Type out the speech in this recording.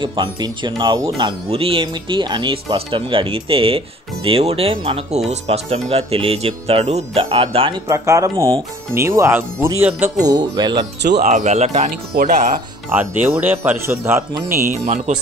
పంపించున్నావు, నా గురి ఏమిటి అని స్పష్టంగా అడిగితే దేవుడే మనకు స్పష్టంగా తెలియజెప్తాడు. దాని ప్రకారము నీవు ఆ గురి యొద్దకు వెళ్ళొచ్చు. ఆ వెళ్ళటానికి కూడా ఆ దేవుడే పరిశుద్ధాత్ముని మనకు.